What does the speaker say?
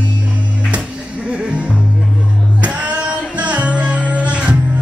La, la, la.